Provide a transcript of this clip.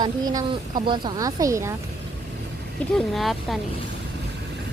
อนที่นั่งขบวน254นะครับ คิดถึงนะครับตอนนี้